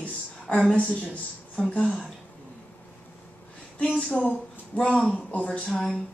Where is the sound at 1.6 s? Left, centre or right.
Left.